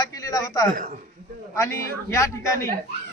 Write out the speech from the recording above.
केलेला होता आणि या ठिकाणी.